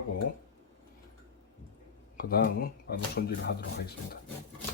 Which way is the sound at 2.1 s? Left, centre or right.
Left.